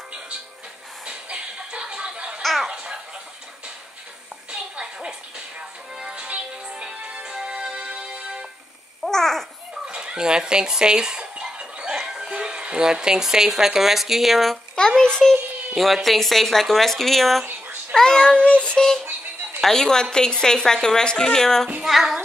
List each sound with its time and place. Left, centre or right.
1.0 s a sound: right
2.4 s a sound: centre
2.7 s baby laughter: centre
4.5 s music: right
9.0 s babbling: centre
9.8 s a sound: centre
12.1 s speech: centre
14.8 s a woman's voice: centre
15.7 s speech: centre
17.9 s meow: centre
19.6 s a woman's voice: centre
21.8 s speech: centre